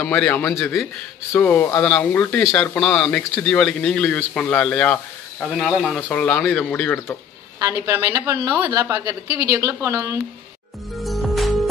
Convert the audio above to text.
மாதிரி அமைஞ்சது. ஸோ அதை நான் உங்கள்கிட்டையும் ஷேர் பண்ணால் நெக்ஸ்ட் தீபாவளிக்கு நீங்களும் யூஸ் பண்ணலாம் இல்லையா? அதனால நாங்கள் சொல்லலான்னு இதை முடிவெடுத்தோம். அண்ட் இப்போ நம்ம என்ன பண்ணணும், இதெல்லாம் பார்க்கறதுக்கு வீடியோக்குள்ளே போகணும்.